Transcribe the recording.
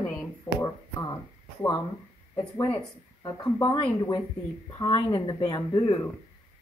Name for plum. It's when it's combined with the pine and the bamboo.